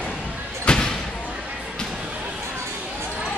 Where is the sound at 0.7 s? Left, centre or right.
Centre.